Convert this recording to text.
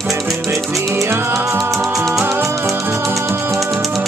Me decía.